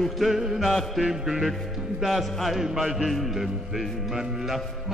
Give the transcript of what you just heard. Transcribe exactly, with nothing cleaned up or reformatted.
Suchte nach dem Glück, das einmal jedem Seemann lacht.